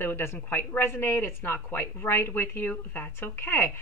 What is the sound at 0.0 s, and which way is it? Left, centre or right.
A woman's voice, left.